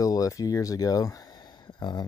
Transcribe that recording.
A few years ago.